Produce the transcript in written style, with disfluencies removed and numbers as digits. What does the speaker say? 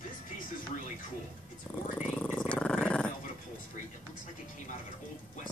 This piece is really cool. It's ornate, it's got red velvet upholstery. It looks like it came out of an old West.